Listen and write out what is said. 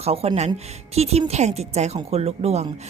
เขาคนนั้นที่ทิ่มแทงจิตใจของคุณลูกดวง